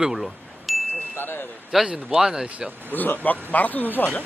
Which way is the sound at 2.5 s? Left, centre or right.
Right.